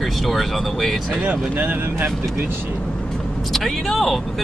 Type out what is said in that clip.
Stores on the way to. I know, but none of them have the good shit. How do you know?